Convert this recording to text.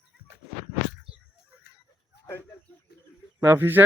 না, ফিশারি।